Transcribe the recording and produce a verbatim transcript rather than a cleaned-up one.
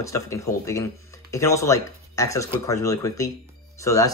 Much stuff it can hold. It can, it can also like access quick cards really quickly. So that's